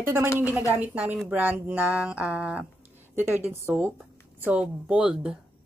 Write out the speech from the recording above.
Ito naman yung ginagamit namin brand ng detergent soap. So, Bold.